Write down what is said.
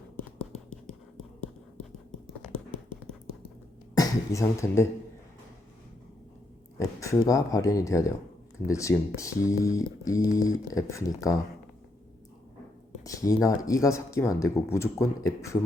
이 상태인데 F가 발현이 돼야 돼요. 근데 지금 D, E, F니까 D나 E가 섞이면 안 되고 무조건 F만.